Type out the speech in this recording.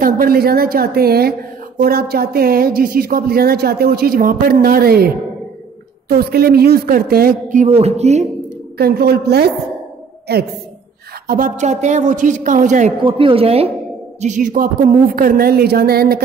स्थान पर ले जाना चाहते हैं और आप चाहते हैं जिस चीज़ को आप ले जाना चाहते हैं वो चीज़ वहाँ पर ना रहे, तो उसके लिए हम यूज़ करते हैं कीबोर्ड की Ctrl+X। अब आप चाहते हैं वो चीज़ कहाँ हो जाए, कॉपी हो जाए, जिस चीज़ को आपको मूव करना है, ले जाना है, नकल।